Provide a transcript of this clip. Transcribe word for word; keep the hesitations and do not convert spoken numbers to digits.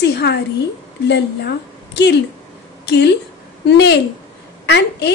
सिहारी, Lalla, kill, kill, nail. N A.